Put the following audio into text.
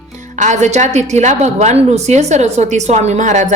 आजच्या तिथीला भगवान नृसिंह सरस्वती स्वामी महाराज.